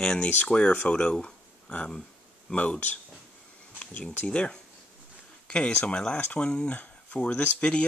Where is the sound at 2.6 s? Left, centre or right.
Left.